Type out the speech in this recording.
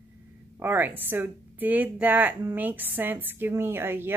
All right, so did that make sense? Give me a yes.